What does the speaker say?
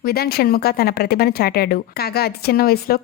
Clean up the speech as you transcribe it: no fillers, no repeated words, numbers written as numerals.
విధాన్ షణ్ముఖ తన ప్రతిభను చాటాడు. కాగా అతి చిన్న వయసులో